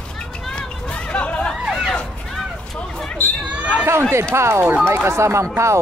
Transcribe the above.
Counted foul. May kasamang foul.